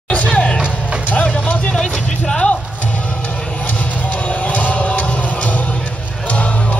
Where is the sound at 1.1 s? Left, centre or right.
Left.